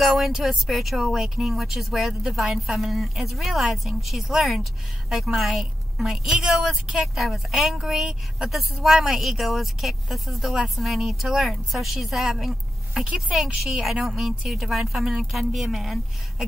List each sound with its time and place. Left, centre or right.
0.0 s a woman's voice: centre
13.0 s speech: centre
13.4 s a woman's voice: centre